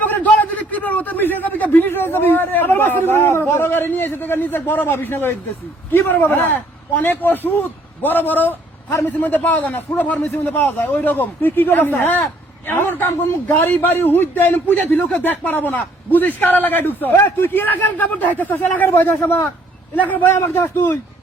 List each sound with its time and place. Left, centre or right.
0.0 s a sound: left
0.7 s a man's voice: left
20.0 s a man's voice: left
20.3 s speech: left